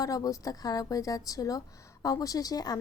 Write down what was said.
অবস্থা খারাপ হয়ে যাচ্ছিল। অবশেষে।